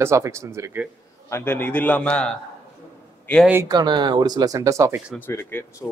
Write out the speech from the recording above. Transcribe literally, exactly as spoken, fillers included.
Of excellence இருக்கு. And then இது இல்லாமல் ஏஐக்கான ஒரு சில சென்டர்ஸ் ஆஃப் எக்ஸலன்ஸும் இருக்கு. ஸோ.